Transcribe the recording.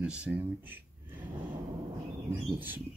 Sandwich. We've got some